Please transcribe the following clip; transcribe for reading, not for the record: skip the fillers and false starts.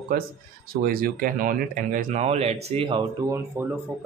So guys, you can on it. And guys, now let's see how to on follow focus.